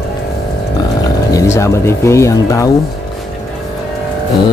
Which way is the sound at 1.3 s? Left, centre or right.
Centre.